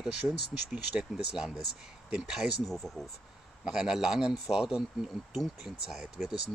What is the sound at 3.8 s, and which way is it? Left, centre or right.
A man's voice, centre.